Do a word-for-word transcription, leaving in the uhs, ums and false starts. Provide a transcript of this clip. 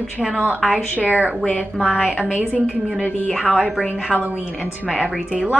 Channel, I share with my amazing community how I bring Halloween into my everyday life.